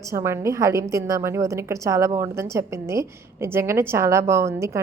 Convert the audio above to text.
వచ్చామండి హలీం తిందామని. వదిన ఇక్కడ చాలా బాగుంటుందని చెప్పింది. నిజంగానే చాలా బాగుంది.